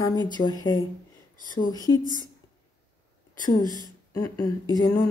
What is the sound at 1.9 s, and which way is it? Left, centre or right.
Speech, centre.